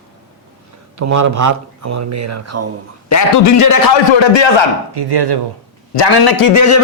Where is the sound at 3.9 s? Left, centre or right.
Left.